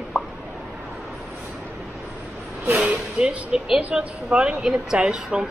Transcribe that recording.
Oké, dus er is wat verwarring in het thuisfront.